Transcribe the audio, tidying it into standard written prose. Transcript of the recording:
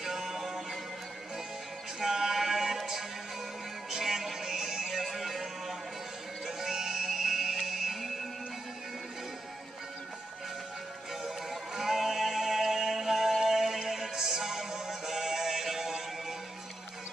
On. Try to gently ever on believe. Though I like summer light on you.